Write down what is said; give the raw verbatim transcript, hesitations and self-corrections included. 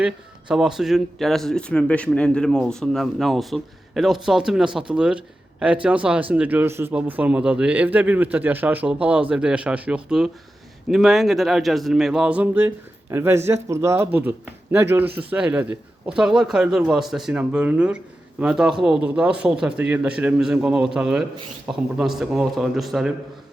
Sabahsı gün gələsiniz üç min, beş min endirim olsun, nə, nə olsun. Elə otuz altı minə satılır. Həyətyanı sahəsini də görürsünüz, bax bu formadadır. Evdə bir müddət yaşayış olub, hal-hazırda evdə yaşayış yoxdur. İndi müəyyən qədər əl gəzdirmək lazımdır. Yəni vəziyyət burada budur. Nə görürsünüzsə elədir. Otaqlar koridor vasitəsilə bölünür. Deməli, daxil olduqda sol tərəfdə yerləşir evimizin qonaq otağı. Baxın, buradan sizə qonaq otağını göstərim.